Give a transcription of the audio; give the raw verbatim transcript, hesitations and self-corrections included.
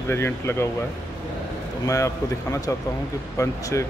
Variant लगा हुआ है। तो मैं आपको दिखाना चाहता हूँ कि पंच।